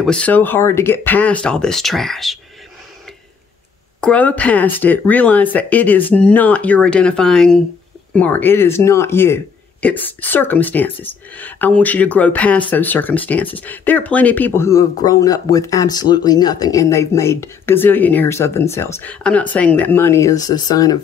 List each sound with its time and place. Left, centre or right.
0.0 s speech: centre
4.0 s speech: centre